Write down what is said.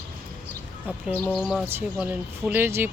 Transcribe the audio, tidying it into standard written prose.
আপনি মৌমাছি বলেন, ফুলের যে।